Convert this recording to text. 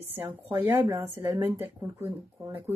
C'est incroyable, hein, c'est l'Allemagne telle qu'on l'a connue.